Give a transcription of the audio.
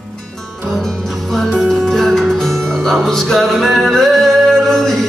Cuánta falta te hago, vas a buscarme de rodillas.